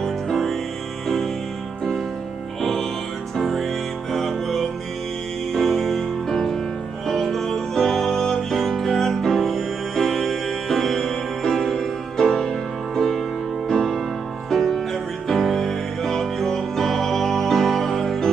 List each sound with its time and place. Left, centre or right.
0.0 s music: centre
2.6 s music: centre